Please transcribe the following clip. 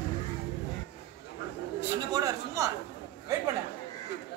அண்ணன் போடாரு, சும்மா வெயிட் பண்ண.